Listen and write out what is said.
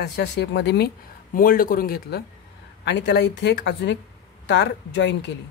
अशा शेपमध्ये मी मोल्ड करून घेतलं आणि त्याला इथे अजून एक तार जॉईन केली.